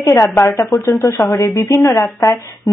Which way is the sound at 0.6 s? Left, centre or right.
Left.